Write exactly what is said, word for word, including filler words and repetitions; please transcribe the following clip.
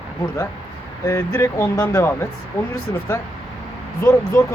Burada. E, direkt ondan devam et. onuncu sınıfta zor zor.